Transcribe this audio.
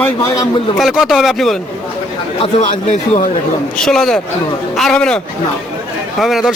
ভাই, আমি বলতে তাহলে কত হবে আপনি বলেন? আচ্ছা, আজকে 16,000 রাখলাম। 16,000? আর হবে না? না। হবে না।